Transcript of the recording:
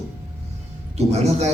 तुम्हाला काय?